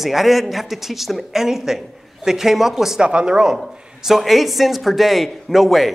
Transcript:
I didn't have to teach them anything. They came up with stuff on their own. So 8 sins per day, no way.